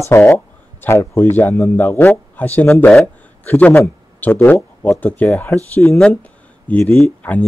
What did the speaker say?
잘 보이지 않는다고 하시는데 그 점은 저도 어떻게 할 수 있는 일이 아니.